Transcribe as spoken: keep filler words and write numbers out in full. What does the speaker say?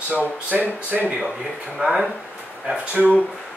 So same, same deal. You hit Command F two.